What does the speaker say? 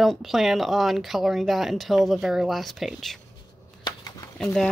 Don't plan on coloring that until the very last page. And then